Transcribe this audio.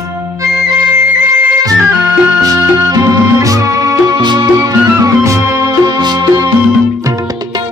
(no speech)